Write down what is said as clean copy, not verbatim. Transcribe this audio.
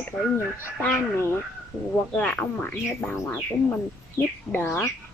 Thể nhờ ba mẹ hoặc là ông ngoại hay bà ngoại của mình giúp đỡ.